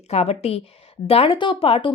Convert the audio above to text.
కాబట్టి దానితో పాటు.